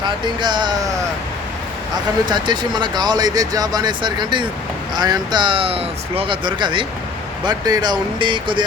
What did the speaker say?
Starting అక్కడ నుంచి వచ్చేసి మనకు కావాలి ఇదే జాబ్ అనేసరికి అంటే అంత స్లోగా దొరకది. బట్ ఇక్కడ ఉండి కొద్దిగా.